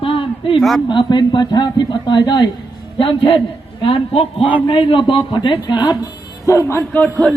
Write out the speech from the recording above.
างๆ ตี้มันบ่เป๋นประชาธิปไตยได้ อย่างเช่น ก๋านปกครองในระบอบเผด็จการ ซึ่งมันเกิดขึ้น